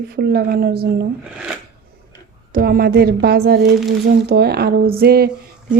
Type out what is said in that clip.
ফুল লাগানোর জন্য। তো আমাদের বাজারে পর্যন্ত আরও যে।